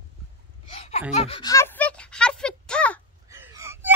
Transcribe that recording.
أين؟ حرف التاء.